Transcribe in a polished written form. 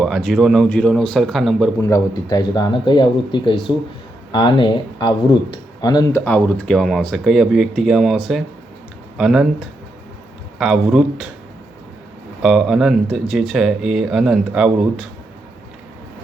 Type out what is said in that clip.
આ 0909 સરખા નંબર પુનરાવર્તિત થાય છે, તો આને કઈ આવૃત્તિ કહીશું? આને આવૃત, અનંત આવૃત કહેવામાં આવશે. કઈ અભિવ્યક્તિ કહેવામાં આવશે? અનંત આવૃત. અનંત જે છે એ અનંત આવૃત.